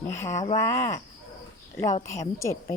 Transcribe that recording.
นะคะว่า เราแถม 7 ไป